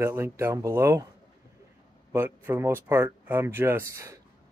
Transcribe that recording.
That link down below. But for the most part, I'm just